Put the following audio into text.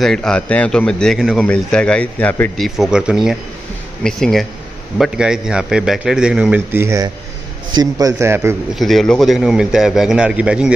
Side आते हैं तो हमें देखने को मिलता है गाइस यहाँ पे डीफॉगर तो नहीं है, मिसिंग है, बट गाइस यहाँ पे बैकलाइट देखने को मिलती है। सिंपल सा यहाँ पे सुजुकी लोगो देखने को मिलता है, वैगनआर की बैजिंग।